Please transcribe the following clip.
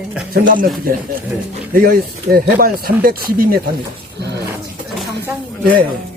정감록 고개. 여기 해발 312m입니다. 정상이네요. 예.